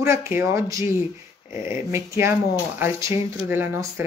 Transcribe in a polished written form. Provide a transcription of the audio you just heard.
Che oggi mettiamo al centro della nostra